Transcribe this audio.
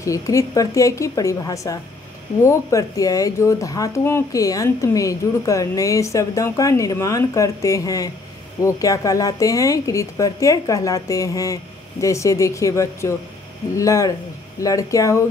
कृत प्रत्यय की परिभाषा, वो प्रत्यय जो धातुओं के अंत में जुड़कर नए शब्दों का निर्माण करते हैं वो क्या कहलाते हैं? कृत प्रत्यय कहलाते हैं। जैसे देखिए बच्चों, लड़, लड़ क्या हो?